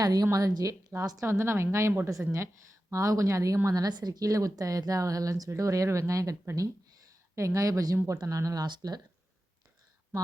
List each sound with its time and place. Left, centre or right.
0.0 s a woman's voice: right
2.9 s a woman's voice: right
3.8 s a woman's voice: right